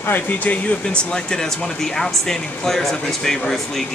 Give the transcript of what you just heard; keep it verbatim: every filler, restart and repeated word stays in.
All right, P J, you have been selected as one of the outstanding players of this Babe Ruth League.